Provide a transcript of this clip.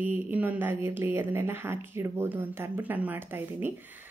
ಇನ್ನೊಂದಾಗಿರಲಿ ಅದನ್ನೆಲ್ಲ ಹಾಕಿ ಇಡ್ಬೋದು ಅಂತ ಅಂದ್ಬಿಟ್ಟು ನಾನು ಮಾಡ್ತಾಯಿದ್ದೀನಿ.